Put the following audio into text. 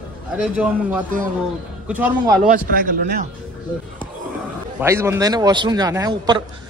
अरे जो हम मंगवाते हैं वो कुछ और मंगवा लो, आज ट्राई कर लो ना। भाई इस बंदे ने वॉशरूम जाना है, ऊपर।